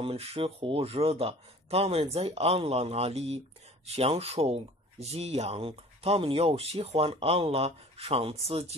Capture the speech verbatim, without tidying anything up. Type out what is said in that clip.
们是火热的，他们在安乐那里享受给养，他们又喜欢安乐赏赐。